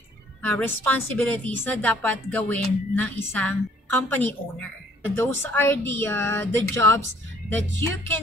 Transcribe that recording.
Responsibilities na dapat gawin ng isang company owner. Those are the jobs that you can